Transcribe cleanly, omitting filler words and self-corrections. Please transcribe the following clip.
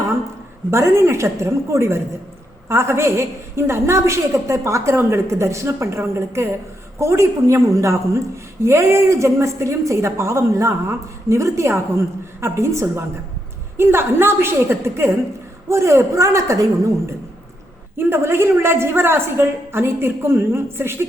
பரணி நட்சத்திரம் கூடி வருது. ஆகவே இந்த அன்னாபிஷேகத்தை பார்க்குறவங்களுக்கு, தரிசனம் பண்ணுறவங்களுக்கு கோடி புண்ணியம் உண்டாகும். 7 ஜென்மத்திலையும் செய்த பாவம்லாம் நிவிருத்தி ஆகும் அப்படின்னு சொல்லுவாங்க. இந்த அன்னாபிஷேகத்துக்கு ஒரு புராண கதை ஒன்று உண்டு. இந்த உலகில் உள்ள ஜீவராசிகள் அனைத்திற்கும் சிருஷ்டி